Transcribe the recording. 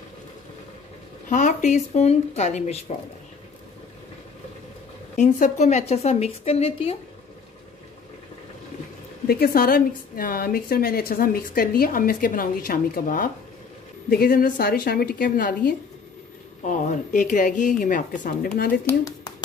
Half tea spoon काली मिर्च powder. इन सबको मैं अच्छा सा मिक्स कर लेती हूँ। देखिए सारा मिक्सचर मैंने अच्छा सा मिक्स कर लिया। अब मैं इसके बनाऊंगी शामी कबाब। देखिए हमने सारी शामी टिक्कियाँ बना ली हैं और एक रह गई, ये मैं आपके सामने बना लेती हूँ।